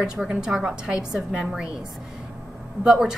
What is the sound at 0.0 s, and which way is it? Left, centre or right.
A woman's voice, centre.